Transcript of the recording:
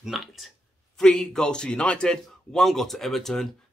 night. 3 goals to United, 1 goal to Everton.